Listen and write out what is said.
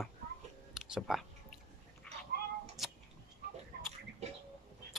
Isa pa.